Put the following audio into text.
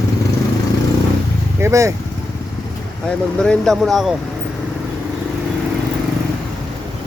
Kebe, ay magmerenda muna ako.